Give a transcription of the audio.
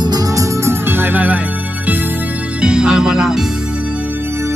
Vai, vai, vai. Amala.